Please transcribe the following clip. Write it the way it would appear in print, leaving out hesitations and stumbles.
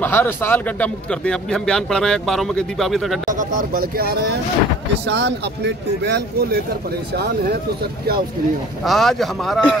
हर साल गड्ढा मुक्त करते हैं। अब भी हम बयान पढ़ रहे हैं अखबारों में कि दीपावली तक गड्ढा लगातार बढ़ के आ रहे हैं। किसान अपने ट्यूबवेल को लेकर परेशान हैं, तो सर क्या उसके लिए? आज हमारा